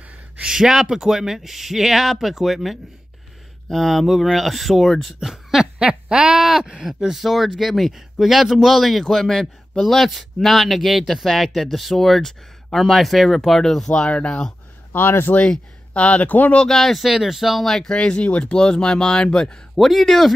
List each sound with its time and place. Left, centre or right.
0.4 s speech: centre
5.3 s a sound: centre
5.9 s speech: centre; by 14.5 s left
15.0 s speech: left
15.9 s speech: left
16.6 s speech: centre
17.8 s speech: centre
19.8 s speech: centre